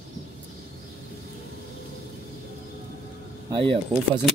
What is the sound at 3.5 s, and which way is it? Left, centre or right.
Speech, centre.